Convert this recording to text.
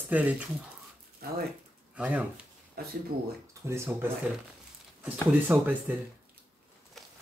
Et tout. Ah ouais. Regarde. Ah, c'est beau, ouais. C'est trop dessin au pastel. C'est trop dessin au pastel.